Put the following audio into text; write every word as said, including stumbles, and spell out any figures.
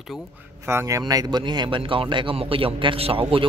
Chú. Và ngày hôm nay thì bên cái hàng bên con đang có một cái dòng cát sổ của chú.